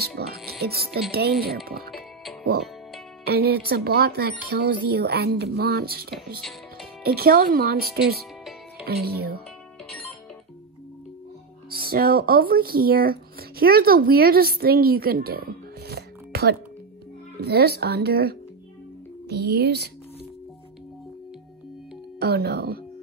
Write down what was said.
Block. It's the danger block. Whoa. And it's a block that kills you and monsters. It kills monsters and you. So over here, here's the weirdest thing you can do. Put this under these. Oh no.